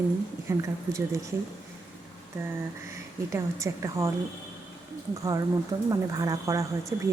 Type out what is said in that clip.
এখানকার পুজো দেখেই। তা এটা হচ্ছে একটা হল ঘর মতন, মানে ভাড়া করা হয়েছে।